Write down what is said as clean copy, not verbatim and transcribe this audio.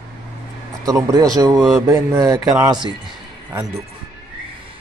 حتى l'embrayage باين كان عاصي عنده.